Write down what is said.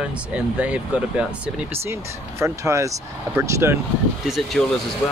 And they have got about 70%. Front tyres are Bridgestone Desert Duelers as well.